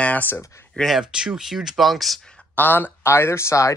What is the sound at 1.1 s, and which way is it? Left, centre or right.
Speech, centre.